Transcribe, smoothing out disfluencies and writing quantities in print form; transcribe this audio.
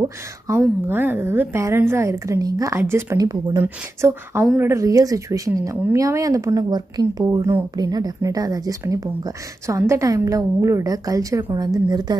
அவங்க, அதாவது பேரண்ட்ஸாக இருக்கிற நீங்கள் அட்ஜஸ்ட் பண்ணி போகணும். ஸோ அவங்களோட ரியல் சுச்சுவேஷன் என்ன, உண்மையாகவே அந்த பொண்ணுக்கு ஒர்க்கிங் போகணும் அப்படின்னா டெஃபினட்டாக அதை அட்ஜஸ்ட் பண்ணி போங்க. ஸோ அந்த டைமில் உங்களோட கல்ச்சரை கொண்டு வந்து நிறுத்த.